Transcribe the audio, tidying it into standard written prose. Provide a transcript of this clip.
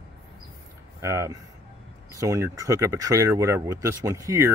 So when you're hooking up a trailer or whatever with this one here,